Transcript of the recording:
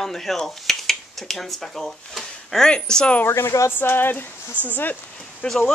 Down the hill to Ken Speckle. Alright, so we're gonna go outside. This is it. There's a little